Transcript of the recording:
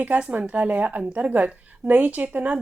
विकास मंत्रालयाअंतर्गत नई चेतना.